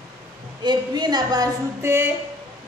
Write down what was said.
Epi n ap ajoute.